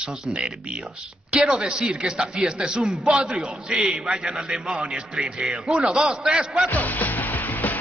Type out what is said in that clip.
Esos nervios. Quiero decir que esta fiesta es un bodrio. Sí, vayan al demonio, Springfield. 1, 2, 3, 4.